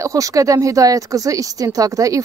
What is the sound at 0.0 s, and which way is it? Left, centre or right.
Speech, right.